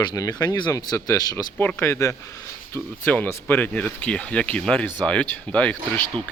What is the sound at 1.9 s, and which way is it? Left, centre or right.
Speech, left.